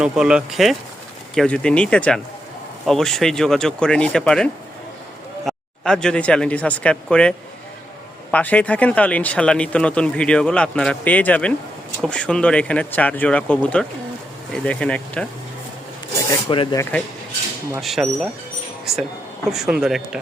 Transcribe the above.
উপলক্ষে কেউ যদি নিতে চান অবশ্যই যোগাযোগ করে নিতে পারেন। আর যদি চ্যানেলটি সাবস্ক্রাইব করে পাশেই থাকেন তাহলে ইনশাল্লাহ নিত্য নতুন ভিডিওগুলো আপনারা পেয়ে যাবেন। খুব সুন্দর এখানে চার জোড়া কবুতর, এই দেখেন একটা, এক এক করে দেখাই। মাশাল্লাহ, দেখছেন খুব সুন্দর একটা।